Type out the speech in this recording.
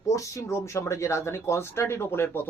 পশ্চিম Rome সাম্রাজ্যের রাজধানী কনস্টান্টিনোপলের পতন।